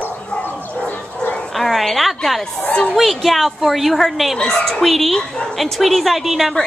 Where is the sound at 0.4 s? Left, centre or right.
Left.